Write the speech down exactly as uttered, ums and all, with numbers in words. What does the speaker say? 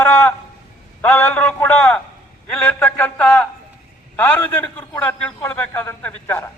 ತಾವೆಲ್ಲರೂ ಕೂಡ ಇಲ್ಲಿರ್ತಕ್ಕಂಥ ಸಾರ್ವಜನಿಕರು ಕೂಡ ತಿಳ್ಕೊಳ್ಬೇಕಾದಂತ ವಿಚಾರ.